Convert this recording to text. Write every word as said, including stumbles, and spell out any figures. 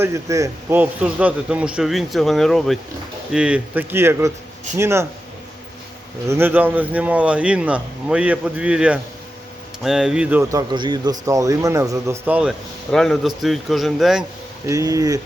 Посидіти, пообсуждати, тому що він цього не робить. І такі, як от Ніна недавно знімала, Інна, моє подвір'я, е, відео також її достали. І мене вже достали. Реально достають кожен день. І